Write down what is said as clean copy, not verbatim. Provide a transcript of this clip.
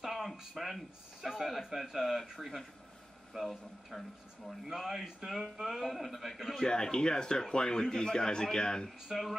Stonks, man. I spent 300 bells on turnips this morning. Nice, dude. Hoping to make a Jack, you gotta start playing with these guys again. Sell.